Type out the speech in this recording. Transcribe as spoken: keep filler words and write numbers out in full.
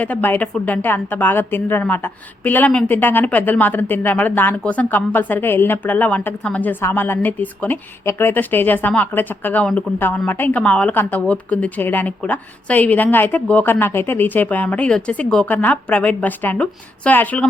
అయితే బయట ఫుడ్ అంటే అంత బాగా తినరు అనమాట. పిల్లలు మేము తింటాం కానీ పెద్దలు మాత్రం తినరు అనమాట. దానికోసం కంపల్సరీగా వెళ్ళినప్పుడల్లా వంటకు సంబంధించిన సామాన్లు అన్నీ తీసుకొని ఎక్కడైతే స్టే చేస్తామో అక్కడే చక్కగా వండుకుంటాం అనమాట. ఇంకా మా వాళ్ళకి అంత ఓపిక ఉంది చేయడానికి కూడా. సో ఈ విధంగా అయితే గోకర్ణకైతే రీచ్ అయిపోయాం అనమాట. ఇది వచ్చేసి Gokarna private bus stand. So యాక్చువల్గా.